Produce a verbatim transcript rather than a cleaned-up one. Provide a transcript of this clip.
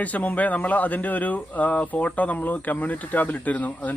ആഴ്ച മുമ്പേ നമ്മൾ അതിന്റെ ഒരു ഫോട്ടോ നമ്മൾ കമ്മ്യൂണിറ്റി ടാബിൽ ഇട്ടിരുന്നു. അതിന്റെ.